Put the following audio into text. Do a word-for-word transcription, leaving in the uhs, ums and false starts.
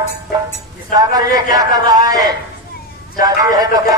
कि सागर ये क्या कर रहा है, चाची है तो क्या।